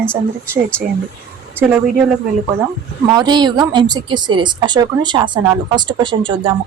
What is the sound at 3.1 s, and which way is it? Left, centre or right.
A woman's voice, centre.